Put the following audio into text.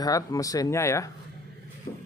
Lihat mesinnya ya.